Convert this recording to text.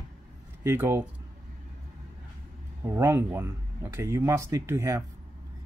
Here you go, wrong one. Okay, you must need to have.